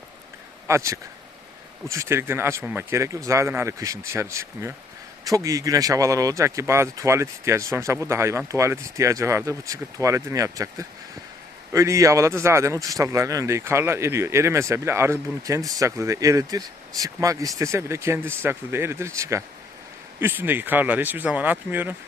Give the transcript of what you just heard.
Açık. Uçuş deliklerini açmamak gerek yok. Zaten arı kışın dışarı çıkmıyor. Çok iyi güneş havaları olacak ki bazı tuvalet ihtiyacı. Sonuçta bu da hayvan. Tuvalet ihtiyacı vardır. Bu çıkıp tuvaletini yapacaktır. Öyle iyi havalarda zaten uçuş tahtalarının önündeki karlar eriyor. Erimese bile arı bunu kendi sıcaklığı da eritir. Çıkmak istese bile kendi sıcaklığı da eritir, çıkar. Üstündeki karları hiçbir zaman atmıyorum.